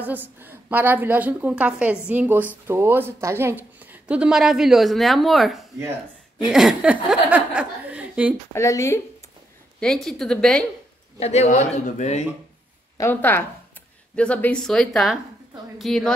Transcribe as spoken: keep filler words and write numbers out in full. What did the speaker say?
Maravilhosos, junto com um cafezinho gostoso, tá, gente? Tudo maravilhoso, né, amor? Yes. E, olha ali. Gente, tudo bem? Cadê o outro? Olá, Tudo bem? Então tá. Deus abençoe, tá? Que nós